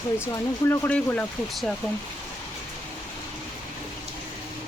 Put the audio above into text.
হয়েছে, অনেকগুলো করেই গোলাপ ফুটছে এখন।